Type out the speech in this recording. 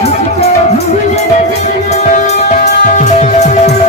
मुझको भूल न जाना।